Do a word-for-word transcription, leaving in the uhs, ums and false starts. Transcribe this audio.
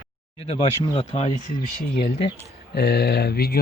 Bir de başımıza talihsiz bir şey geldi. Ee, video